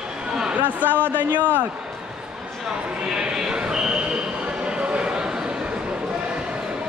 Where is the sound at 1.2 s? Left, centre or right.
Right.